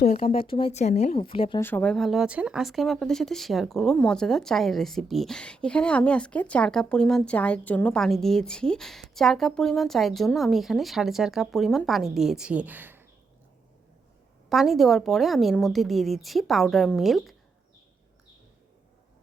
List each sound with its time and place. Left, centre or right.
0.0 s speech: left
1.6 s speech: centre
14.5 s speech: centre